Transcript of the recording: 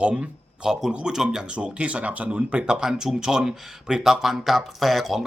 ผมขอบคุณคุณผู้ชมอย่างสูงที่สนับสนุนผลิตภัณฑ์ชุมชน ผลิตภัณฑ์กาแฟของ